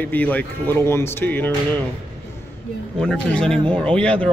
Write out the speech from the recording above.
Be like little ones too, you never know. Yeah. I wonder if there's any more. Oh yeah, they're